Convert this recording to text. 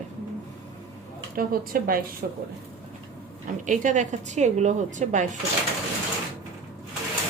এটা হচ্ছে 2200 করে। আমি এইটা দেখাচ্ছি, এগুলো হচ্ছে 2200 টাকা করে।